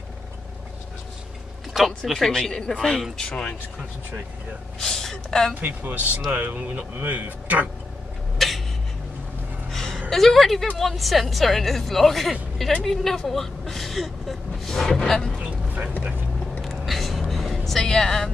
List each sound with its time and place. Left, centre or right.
2.0 s a woman's voice: centre
2.5 s speech: centre
4.7 s speech: centre
5.5 s speech: right
8.4 s a sound: centre
9.7 s music: centre
10.8 s a woman's voice: centre
15.3 s vehicle: right
16.6 s a sound: centre